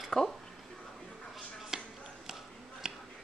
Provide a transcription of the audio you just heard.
Go.